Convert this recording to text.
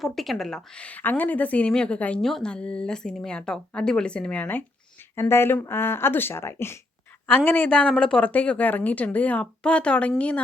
പൊട്ടിക്കണ്ടല്ലോ. അങ്ങനെ ഇത് സിനിമയൊക്കെ കഴിഞ്ഞു. നല്ല സിനിമയാട്ടോ, അടിപൊളി സിനിമയാണേ. എന്തായാലും അത് ഉഷാറായി. അങ്ങനെ ഇതാ നമ്മൾ പുറത്തേക്കൊക്കെ ഇറങ്ങിയിട്ടുണ്ട്. അപ്പം തുടങ്ങി.